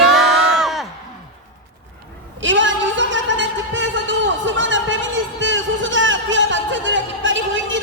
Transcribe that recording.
이번 윤석열 탄핵 집회에서도 수많은 페미니스트 소수자 퀴어 단체들의 깃발이 보입니다.